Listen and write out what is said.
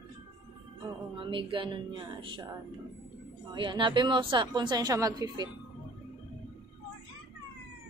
Oo nga, may ganun nga siya, ano. Oh, yan. Hanapin mo kung saan siya mag-fit.